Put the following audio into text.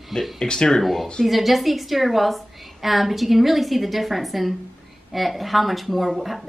The exterior walls. These are just the exterior walls, but you can really see the difference in how much more.